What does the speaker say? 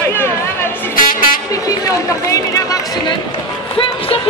Ja, es gibt die Kinder und noch weniger Erwachsenen. 50.